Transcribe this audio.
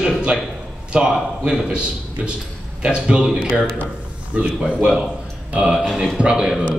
Have like thought, wait a minute, that's building the character up really quite well, and they probably have a